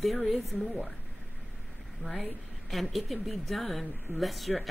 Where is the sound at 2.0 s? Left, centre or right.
Right.